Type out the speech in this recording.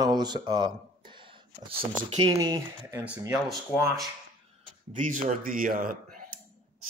Some zucchini and some yellow squash. These are the